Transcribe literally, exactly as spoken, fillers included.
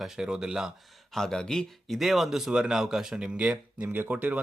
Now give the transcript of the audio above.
ಇರೋದಿಲ್ಲ. ಹಾಗಾಗಿ ಇದೇ ಒಂದು ಸುವರ್ಣ ಅವಕಾಶ ನಿಮಗೆ ನಿಮಗೆ ಕೊಟ್ಟಿರುವ.